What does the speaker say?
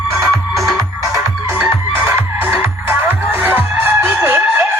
Download from DJ.